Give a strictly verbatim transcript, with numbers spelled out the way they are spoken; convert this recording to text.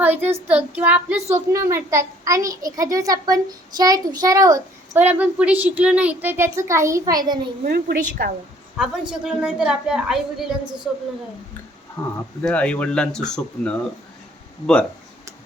व्हायचं असतं किंवा आपलं स्वप्न म्हणतात आणि एखाद्या वेळेस आपण शाळेत हुशार आहोत, पण आपण पुढे शिकलो नाही तर त्याचं काहीही फायदा नाही, म्हणून पुढे शिकावं. आपण शिकलो नाही तर आपल्या आई वडिलांचं स्वप्न काय? हां, आपल्या आईवडिलांचं स्वप्न. बरं.